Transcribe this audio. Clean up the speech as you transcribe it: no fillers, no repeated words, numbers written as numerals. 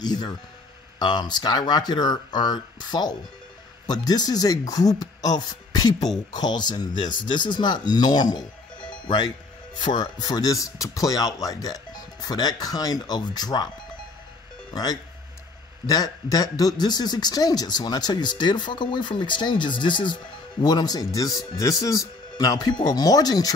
Either skyrocket or fall. But this is a group of people causing this. This is not normal, right? For this to play out like that, for that kind of drop, right? This is exchanges. When I tell you stay the fuck away from exchanges, this is what I'm saying. This is now people are margin.